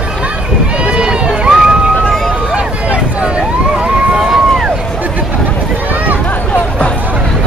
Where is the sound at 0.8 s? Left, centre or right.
Centre.